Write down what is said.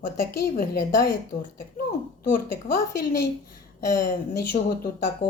Отакий виглядає тортик. Ну, тортик вафельний, нічого тут такого.